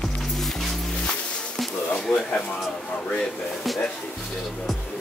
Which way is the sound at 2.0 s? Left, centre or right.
Centre.